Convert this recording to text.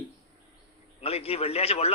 നിങ്ങൾ ഈ വെള്ളിയാഴ്ച വെള്ളം.